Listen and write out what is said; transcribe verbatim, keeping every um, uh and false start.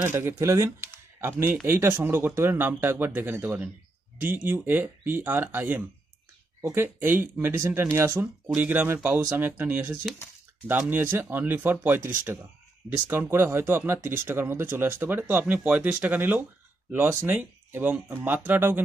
এটাকে ফেলে দিন। আপনি এইটা সংগ্রহ করতে পারেন, নামটা একবার দেখে নিতে পারেন, D U A P R I M. Okay, এই মেডিসিনটা নিয়ে আসুন। কুড়ি গ্রামের পাউচ আমি একটা নিয়ে এসেছি, দাম নিয়েছে অনলি ফর পঁয়ত্রিশ টাকা। ডিসকাউন্ট করে হয়তো আপনার তিরিশ টাকার মধ্যে চলে আসতে পারে। তো আপনি পঁয়ত্রিশ টাকা নিলেও লস নেই এবং মাত্রাটাও কিন্তু।